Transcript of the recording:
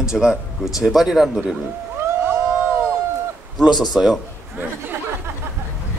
제가 그 제발이라는 노래를 불렀었어요. 네.